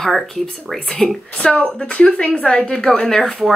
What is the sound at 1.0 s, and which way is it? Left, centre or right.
Speech, centre.